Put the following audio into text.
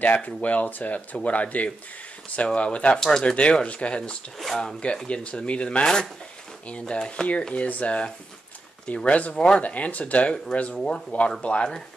Adapted well to what I do. So without further ado, I'll just go ahead and get into the meat of the matter. And here is the reservoir, the Antidote Reservoir water bladder.